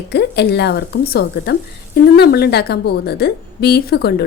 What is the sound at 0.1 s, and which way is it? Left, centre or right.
A woman's voice, left.